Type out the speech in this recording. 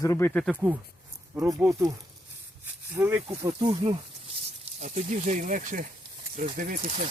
Зробити таку роботу велику, потужну, а тоді вже і легше роздивитися.